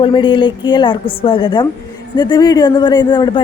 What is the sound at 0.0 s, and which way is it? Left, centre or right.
A woman's voice, centre.